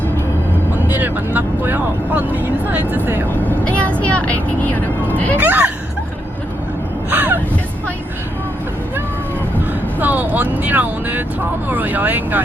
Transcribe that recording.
언니를 만났고요. 언니 인사해주세요. 안녕하세요, 알갱이 여러분들. 캐스퍼입니다. 안녕. 저 언니랑 오늘 처음으로 여행.